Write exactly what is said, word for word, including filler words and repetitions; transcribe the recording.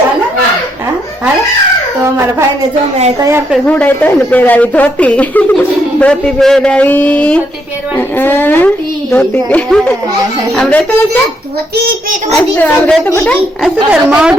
હાલે? હા, હાલે. તો અમારા ભાઈને જો મેં તૈયાર કરી હુડાઈ તો ને પહેરાવી ધોતી, ધોતી પહેરાવી. ધોતી. આમ રહેતો બેટા? ધોતી. આમ રહેતો બેટા? આ શું તારું?